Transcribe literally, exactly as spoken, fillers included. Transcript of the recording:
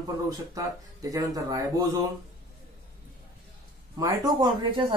पण राहू शकतात. त्याच्यानंतर रायबोझोम. मायटोकॉन्ड्रियाच्या.